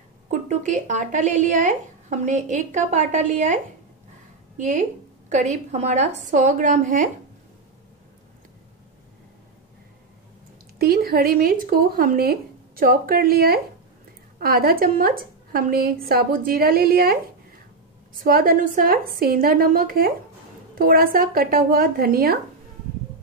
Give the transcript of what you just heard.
कुट्टू के आटा ले लिया है, हमने 1 कप आटा लिया है, ये करीब हमारा 100 ग्राम है। 3 हरी मिर्च को हमने चॉप कर लिया है। आधा चम्मच हमने साबुत जीरा ले लिया है। स्वाद अनुसार सेंधा नमक है, थोड़ा सा कटा हुआ धनिया।